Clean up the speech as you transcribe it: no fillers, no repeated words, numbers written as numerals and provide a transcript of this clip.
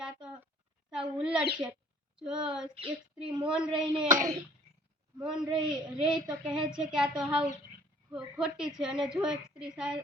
આ તો સાવ હુલ્લડ છે. જો એક સ્ત્રી મૌન રહે તો કહે છે કે આ તો હાવ ખોટી છે અને જો એક સ્ત્રી.